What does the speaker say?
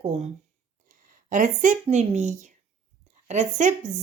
Рецепт не мій. Рецепт.